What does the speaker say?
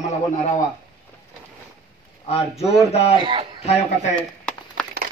ᱢᱟᱞᱟ ᱵᱚᱱ ᱟᱨᱟᱣᱟ ᱟᱨ ᱡᱳᱨᱫᱟᱨ ᱛᱷᱟᱭᱚ ᱠᱟᱛᱮ।